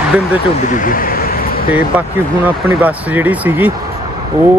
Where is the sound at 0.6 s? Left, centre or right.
Left.